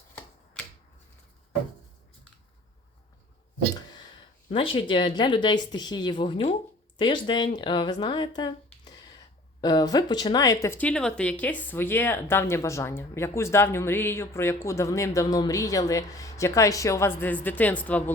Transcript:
Значить, для людей стихії вогню тиждень, ви знаєте, ви починаєте втілювати якесь своє давнє бажання, якусь давню мрію, про яку давним-давно мріяли, яка ще у вас десь з дитинства була.